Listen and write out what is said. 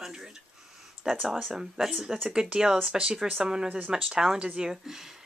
That's awesome. That's a good deal, especially for someone with as much talent as you.